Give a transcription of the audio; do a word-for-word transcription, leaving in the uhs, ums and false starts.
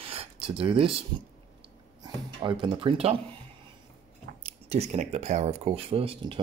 To do this, open the printer, disconnect the power of course first and turn